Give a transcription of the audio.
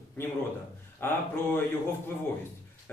Німрода, а про його впливовість.